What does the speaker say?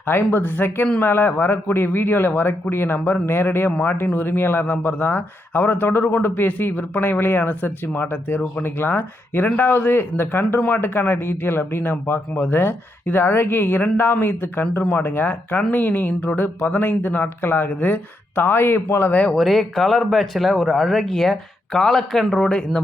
50 second மேலே வரக்கூடிய வீடியோவில் வரக்கூடிய நம்பர் நேரடியாக மாட்டின் உரிமையாளர் நம்பர் தான். அவரை தொடர்பு கொண்டு பேசி விற்பனை விலையை அனுசரித்து மாட்டை தேர்வு பண்ணிக்கலாம். இரண்டாவது இந்த கன்று மாட்டுக்கான டீட்டெயில் அப்படின்னு நம்ம பார்க்கும்போது, இது அழகிய இரண்டாம் ஈத்து கன்று மாடுங்க. கண்ணு இனி இன்றோடு 15 நாட்கள் ஆகுது. தாயை போலவே ஒரே கலர் பேட்சில் ஒரு அழகிய காலக்கன்றோடு இந்த.